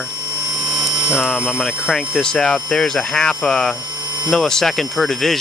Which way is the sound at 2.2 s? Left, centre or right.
Centre.